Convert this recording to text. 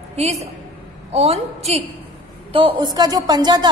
His own cheek. तो उसका जो पंजा था।